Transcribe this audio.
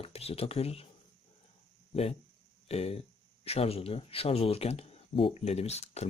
Prize takıyoruz ve şarj oluyor. Şarj olurken bu ledimiz kırmızı.